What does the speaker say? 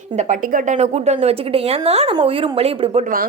இந்த பட்டிக்காட்டானை கூட்டு வந்து வச்சுக்கிட்டு ஏன்னா நம்ம உயிரும் பலி இப்படி போட்டு வாங்க.